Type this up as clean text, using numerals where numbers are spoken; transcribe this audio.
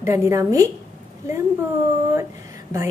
Dan dinamik lembut. Baik.